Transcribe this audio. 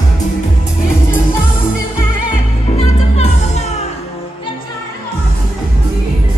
It took all the strength I had not to fall apart. Kept trying hard to.